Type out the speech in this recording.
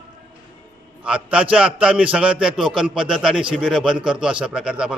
आत्ताच्या आत्ता मी सगळं त्या टोकन पद्धत आणि शिबिरं बंद करतो अशा प्रकारचा.